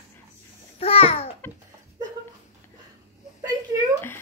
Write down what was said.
Thank you.